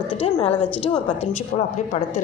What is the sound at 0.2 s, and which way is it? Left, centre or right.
Speech, left.